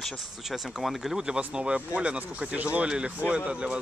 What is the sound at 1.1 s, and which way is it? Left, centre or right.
Speech, centre.